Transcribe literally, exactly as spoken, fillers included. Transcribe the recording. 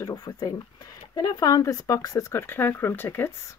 Off with then. Then I found this box that's got cloakroom tickets.